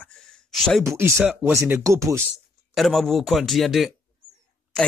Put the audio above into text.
Shaibu Isa was in the goal post. Ɛde ma bɔ kɔnten de.